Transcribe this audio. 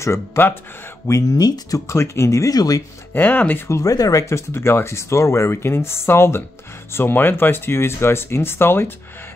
But we need to click individually and it will redirect us to the Galaxy Store where we can install them. So my advice to you is, guys, install it.